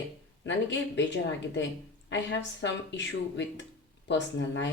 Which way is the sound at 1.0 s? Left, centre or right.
Left.